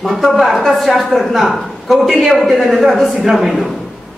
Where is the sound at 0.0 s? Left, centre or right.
Centre.